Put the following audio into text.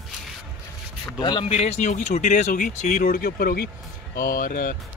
ज़्यादा लंबी रेस नहीं होगी, छोटी रेस होगी, सीधी रोड के ऊपर होगी। और।